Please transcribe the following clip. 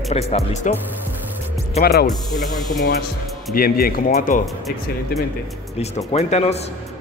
Prestar, ¿listo? ¿Qué más, Raúl? Hola Juan, ¿cómo vas? Bien, bien, ¿cómo va todo? Excelentemente. Listo, cuéntanos.